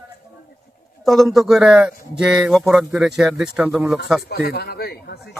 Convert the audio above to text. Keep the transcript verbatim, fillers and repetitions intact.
তদন্ত করে যে অপরাধ করেছে এর দৃষ্টান্তমূলক শাস্তির।